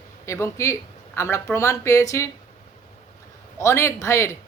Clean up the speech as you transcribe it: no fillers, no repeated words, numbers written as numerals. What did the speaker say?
এবং কি আমরা প্রমাণ পেয়েছি অনেক ভাইয়ের।